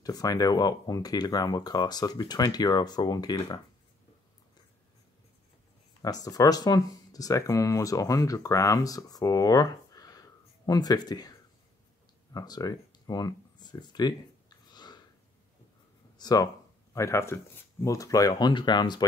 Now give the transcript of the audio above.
to find out what 1 kilogram would cost. So it'll be 20 euro for 1 kilogram. That's the first one. The second one was 100 grams for 150. Oh, sorry, 150. So I'd have to multiply 100 grams by